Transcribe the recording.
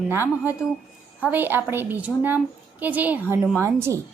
નામ હતું. હવે આપણે બીજું નામ કે જે હનુમાનજી.